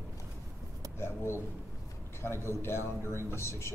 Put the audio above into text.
That will kind of go down during the 6